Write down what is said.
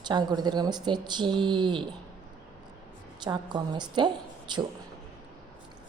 చా గుడి దీర్ఘమిస్తే చీ, చా కొమ్మిస్తే చు.